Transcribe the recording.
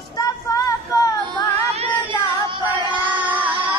मुस्तफ़ा को भागना पड़ा।